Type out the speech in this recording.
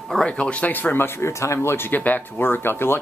All right, Coach, thanks very much for your time. We'll let you get back to work. Good luck.